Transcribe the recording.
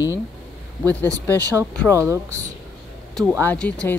With the special products to agitate.